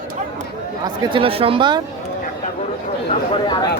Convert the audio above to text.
আজকে ছিল সোমবার।